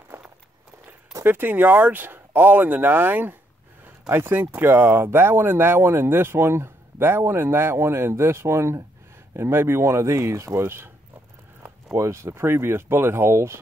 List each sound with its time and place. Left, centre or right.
0.1 s walk: right
1.2 s speech: right